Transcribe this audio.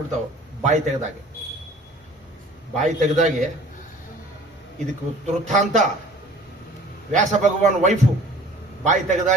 ಬಿಡ್ತಾವೆ. ಬಾಯಿ ತೆಗೆದಾಗೆ ಇದಕ್ಕೆ ವೃತ್ತಾಂತ ವ್ಯಾಸ ಭಗವಾನ್ ವೈಫು ಬಾಯಿ ತೆಗೆದಾಗ.